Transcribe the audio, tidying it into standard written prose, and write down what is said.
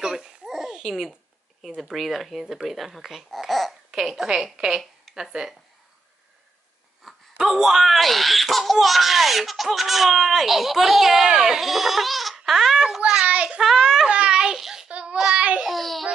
He needs a breather. He needs a breather. Okay. Okay. That's it. But why? But why? But why? ¿Por qué? Huh? Why? Huh? Why? Why?